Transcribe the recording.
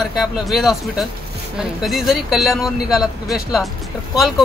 आहे आपलं वेद हॉस्पिटल. आणि कधी जरी कल्याणवर निघाला वेस्टला तर कॉल करू.